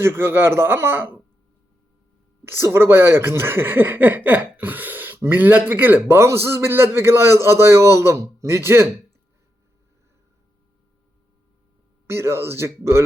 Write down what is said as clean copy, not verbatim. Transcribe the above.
Yukarıda ama sıfıra bayağı yakın. Milletvekili, bağımsız milletvekili adayı oldum. Niçin? Birazcık böyle.